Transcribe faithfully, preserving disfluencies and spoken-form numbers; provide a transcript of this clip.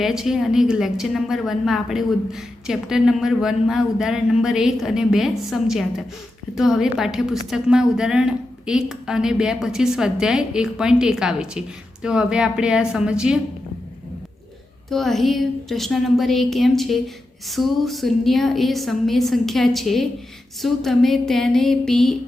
છે અને lecture number વનમાં આપણે ચેપ્ટર નંબર વનમાં ઉદાહરણ નંબર એક અને બે સમજ્યા હતા. તો હવે પાઠ્યપુસ્તકમાં ઉદાહરણ એક અને બે પછી સ્વાધ્યાય એક પોઈન્ટ એક આવે છે. તો હવે આપણે આ સમજીએ. તો અહીં પ્રશ્ન નંબર એક એમ છે, શું શૂન્ય એ સંમેય સંખ્યા છે? શું તમે તેને પી?